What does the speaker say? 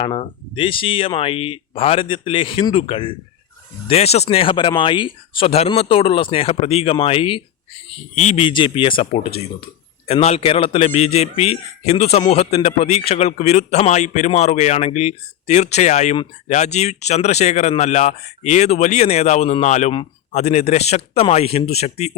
ദേശീയമായി ഭാരതത്തിലെ ഹിന്ദുക്കൾ ദേശസ്നേഹപരമായി സ്വധർമ്മത്തോടുള്ള സ്നേഹപ്രതീകമായി ഈ ബിജെപിയെ സപ്പോർട്ട് ചെയ്യുന്നത്. എന്നാൽ കേരളത്തിലെ ബിജെപി ഹിന്ദു സമൂഹത്തിന്റെ പ്രതീക്ഷകൾക്ക് വിരുദ്ധമായി പെരുമാറുകയാണെങ്കിൽ തീർച്ചയായും രാജീവ് ചന്ദ്രശേഖർ എന്നല്ല, ഏത് വലിയ നേതാവ് നിന്നാലും അതിനെതിരെ ശക്തമായി ഹിന്ദു ശക്തി.